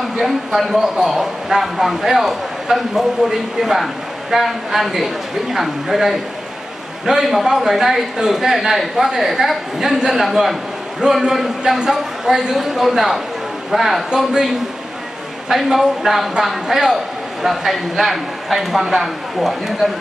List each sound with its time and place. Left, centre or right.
0.2 s a man's voice: centre
14.1 s a man's voice: centre